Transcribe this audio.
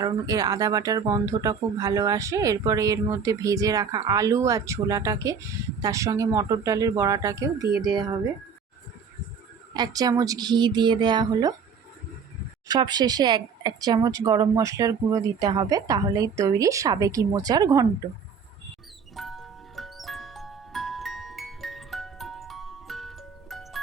কারণ এর আদা বাটার গন্ধটা খুব ভালো আসে। এরপরে এর মধ্যে ভেজে রাখা আলু আর ছোলাটাকে, তার সঙ্গে মটর ডালের বড়াটাকেও দিয়ে দেওয়া হবে। এক চামচ ঘি দিয়ে দেওয়া হলো। সব শেষে এক চামচ গরম মশলার গুঁড়ো দিতে হবে, তাহলেই তৈরি সাবেকি মোচার ঘন্ট।